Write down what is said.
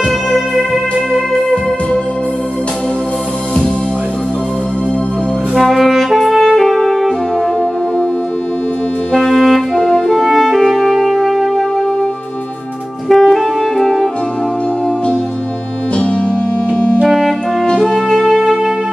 (no speech)